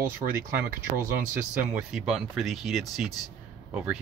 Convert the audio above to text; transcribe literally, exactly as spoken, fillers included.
For the climate control zone system with the button for the heated seats over here.